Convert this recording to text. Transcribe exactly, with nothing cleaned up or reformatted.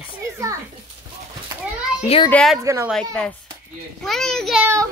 Your dad's gonna like this. When are you get